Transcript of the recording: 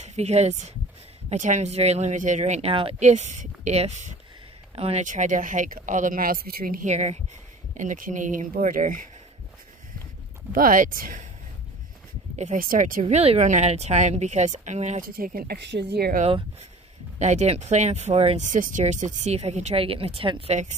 Because my time is very limited right now. If I want to try to hike all the miles between here and the Canadian border. But if I start to really run out of time, because I'm going to have to take an extra zero that I didn't plan for in Sisters to see if I can try to get my tent fixed.